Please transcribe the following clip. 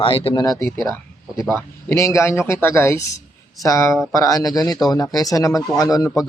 Item na natitira. O, diba? Iniengganyo kita guys sa paraan na ganito na kesa naman kung ano-ano pag